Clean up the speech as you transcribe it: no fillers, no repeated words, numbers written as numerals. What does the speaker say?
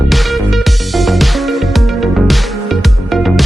(no speech)